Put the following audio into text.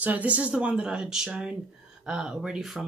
So this is the one that I had shown already from